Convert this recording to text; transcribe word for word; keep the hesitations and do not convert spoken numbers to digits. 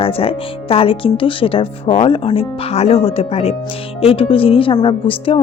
যায়, তাহলে কিন্তু সেটার ফল অনেক ভালো হতে পারে। এইটুকু জিনিস আমরা বুঝতে।